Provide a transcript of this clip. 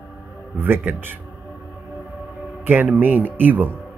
Wicked. Can mean evil.